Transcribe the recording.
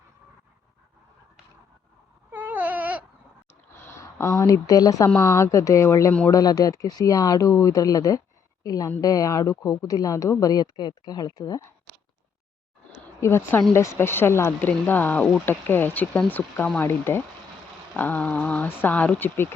ನಿದ್ದೆ ಎಲ್ಲ ಸಮ ಆಗದೆ ಒಳ್ಳೆ ಮೂಡಲ್ಲದೆ, ಅದಕ್ಕೆ ಸಿಯಾ ಆಡು ಇದರಲ್ಲದೆ, ಇಲ್ಲಾಂದರೆ ಆಡೋಕೆ ಹೋಗೋದಿಲ್ಲ, ಅದು ಬರೀ ಎತ್ಕೆ ಎತ್ಕೆ ಅಳ್ತದೆ. ಇವತ್ತು ಸಂಡೇ ಸ್ಪೆಷಲ್ ಆದ್ದರಿಂದ ಊಟಕ್ಕೆ ಚಿಕನ್ ಸುಕ್ಕ ಮಾಡಿದ್ದೆ, ಸಾರು ಚಿಪ್ಪಿ.